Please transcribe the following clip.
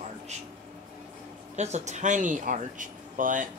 Arch. Just a tiny arch, but